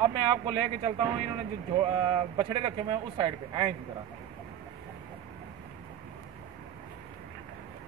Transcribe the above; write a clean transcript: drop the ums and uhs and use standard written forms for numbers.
अब मैं आपको लेके चलता हूँ, इन्होंने जो बछड़े रखे हुए हैं उस साइड पे आए जी जरा।